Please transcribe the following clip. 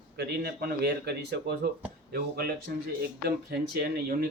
કરીને પણ વેર કરી શકો છો એવું કલેક્શન છે. એકદમ ફેન્સી અને યુનિક.